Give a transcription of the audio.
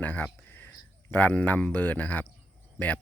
นะครับ Run number นะครับ แบบ